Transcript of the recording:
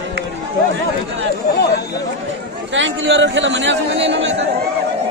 Time clear खेल भने।